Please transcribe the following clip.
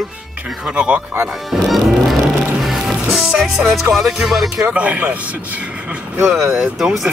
Kan vi ikke høre noget rock? Nej, nej. Satan, han skulle aldrig give mig det kørekort, mand. Det var det dummeste.